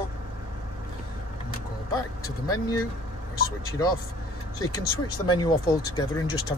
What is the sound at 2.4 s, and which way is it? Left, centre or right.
Speech, centre.